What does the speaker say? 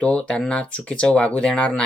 तो त्यांना चुकीचं वागू देणार नाही.